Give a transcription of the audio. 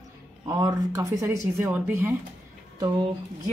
और काफ़ी सारी चीज़ें और भी हैं। तो ये।